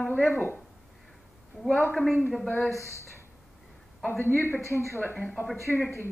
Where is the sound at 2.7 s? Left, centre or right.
Left.